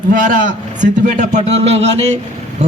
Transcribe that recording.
ద్వారా సిద్దిపేట పట్టణంలో కానీ.